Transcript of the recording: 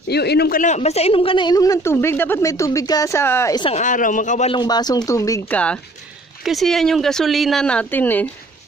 Yung inom ka lang, basta inom ka na inom ng tubig. Dapat may tubig ka sa isang araw, makawalong basong tubig ka. Kasi yan yung gasolina natin eh.